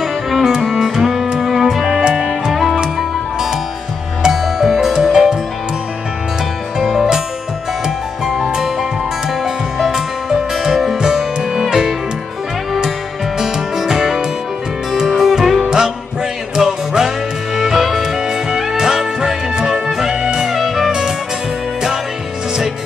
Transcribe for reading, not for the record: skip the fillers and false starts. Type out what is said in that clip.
I'm praying for the rain. I'm praying for the rain. Gotta ease the sacred.